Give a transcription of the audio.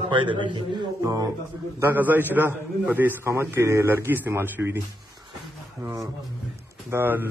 فایده بیخي. نو دغه ځای چې ده، په دې استقامت کې لرګي استعمال شوي دي. نو دا.